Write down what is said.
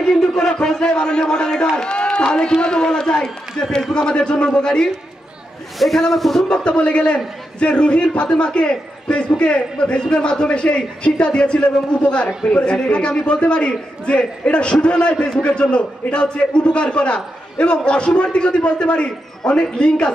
কিন্তু কোনো খোঁজ নেই মাননীয় মডারেটর। তাহলে কিভাবে বলা যায় যে ফেসবুক আমাদের জন্য উপকারী? এখানে আমার প্রথম বক্তা বলে গেলেন যে রুহিন ফাতেমাকে ফেসবুকের মাধ্যমে সেই শিক্ষা দিয়েছিল এবং উপকার করেছিল। এটাকে আমি বলতে পারি যে এটা শুভ নয় ফেসবুকের জন্য, এটা হচ্ছে উপকার করা। এবং অশুভর দিক যদি বলতে পারি, অনেক লিঙ্ক আছে।